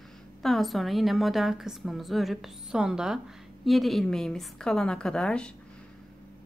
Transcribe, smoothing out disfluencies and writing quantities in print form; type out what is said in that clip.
Daha sonra yine model kısmımızı örüp sonda 7 ilmeğimiz kalana kadar.